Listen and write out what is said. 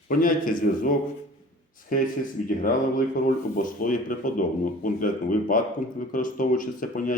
Поняття зв'язок, схесіс, відіграло велику роль у богослов'ї преподобного. В конкретному випадку, використовуючи це поняття,